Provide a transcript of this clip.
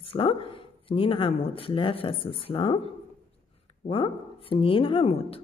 سلسلة، 2 عمود، 3 سلسلة و2 عمود.